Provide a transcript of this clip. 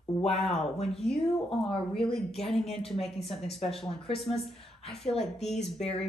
Wow, when you are really getting into making something special on Christmas, I feel like these berry